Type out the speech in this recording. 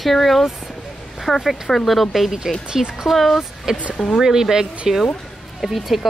Materials, perfect for little baby JT's clothes. It's really big too. If you take a